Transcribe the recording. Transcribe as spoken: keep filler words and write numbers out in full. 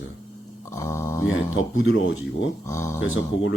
아. 예, 더 부드러워지고 그래서 그거를.